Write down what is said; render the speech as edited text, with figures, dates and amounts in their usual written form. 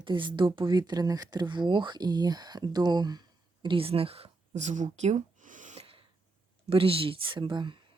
До повітряних тривог і до різних звуків. Бережіть себе.